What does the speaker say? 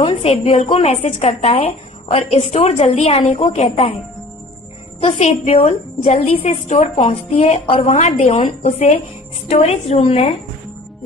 सेतब्योल को मैसेज करता है और स्टोर जल्दी आने को कहता है। तो सेतब्योल जल्दी से स्टोर पहुंचती है और वहां देओन उसे स्टोरेज रूम में।